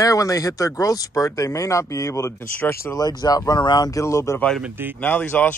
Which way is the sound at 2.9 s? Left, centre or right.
Left.